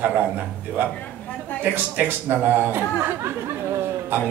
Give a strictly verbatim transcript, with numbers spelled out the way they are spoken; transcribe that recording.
Harana, di ba? Text-text na lang. Ang